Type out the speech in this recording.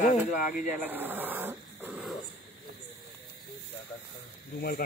आगे जायला. रुमाल.